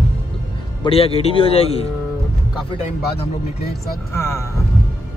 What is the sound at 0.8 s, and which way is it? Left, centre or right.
A man's voice, centre.